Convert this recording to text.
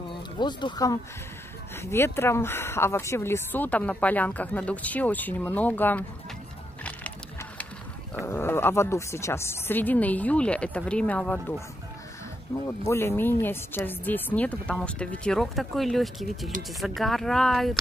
Воздухом, ветром, а вообще в лесу, там на полянках на Дукче очень много оводов сейчас. Середина июля — это время оводов. Ну вот более-менее сейчас здесь нету, потому что ветерок такой легкий, видите, люди загорают.